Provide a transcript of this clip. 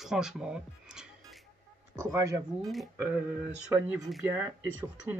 Franchement, courage à vous, soignez-vous bien et surtout.